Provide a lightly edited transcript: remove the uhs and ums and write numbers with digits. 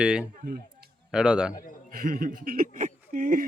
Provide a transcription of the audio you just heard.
હેડો તાન.